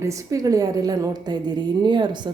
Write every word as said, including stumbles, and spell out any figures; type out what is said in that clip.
ರೆಸಿಪಿಗಳು ಯಾರೆಲ್ಲ ನೋಡ್ತಾ ಇದ್ದೀರಿ, ಇನ್ನೂ ಯಾರು.